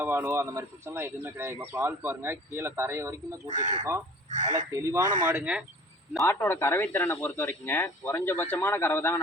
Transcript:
வாலோ அந்த மாதிரி பிரச்சனைலாம் எதுவுமே கிடையாது. இப்போ பால் பாருங்க, கீழே தரையை வரைக்குமே கூட்டிகிட்டு இருக்கோம். நல்லா தெளிவான மாடுங்க. இந்த மாட்டோட கறவை திறனை பொறுத்த வரைக்குங்க குறைஞ்சபட்சமான கறவை தாங்க.